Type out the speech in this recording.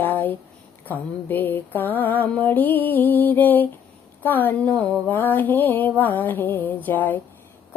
જાય. ખંભે કામડી રે, કાનો વાહે વાહે જાય.